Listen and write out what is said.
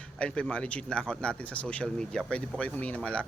Ayun po yung mga legit na account natin sa social media. Pwede po kayo humingi ng mga lucky